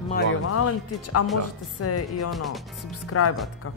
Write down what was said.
Mario Valentić, a možete se i ono subscribe-at, kako.